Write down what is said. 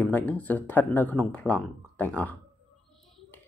ចំណុចហ្នឹងស្ថិតនៅក្នុងប្លង់ទាំងអស់។